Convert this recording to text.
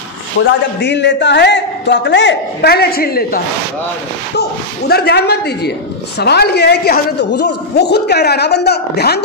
खुदा जब दीन लेता है तो अक्ले पहले छीन लेता है। तो उधर ध्यान मत दीजिए। सवाल यह है कि हजरत हुजूर वो खुद कह रहा है ना बंदा, ध्यान।